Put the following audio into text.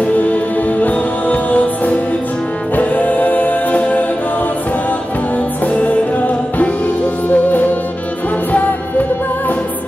Dosyć tego zachwycenia. Widzisz znów zachwyt bez.